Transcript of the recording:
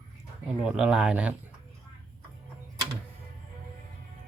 โหลดละลายนะครับ